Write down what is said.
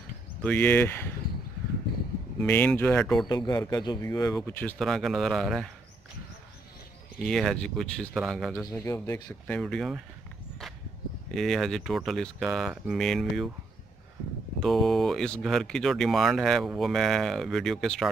तो ये मेन जो है टोटल घर का जो व्यू है वो कुछ इस तरह का नज़र आ रहा है। ये है जी कुछ इस तरह का, जैसे कि आप देख सकते हैं वीडियो में। ये है जी टोटल इसका मेन व्यू। तो इस घर की जो डिमांड है वो मैं वीडियो के स्टार्ट।